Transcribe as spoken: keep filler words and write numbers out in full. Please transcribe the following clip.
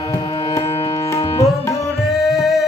বন্ধুরে।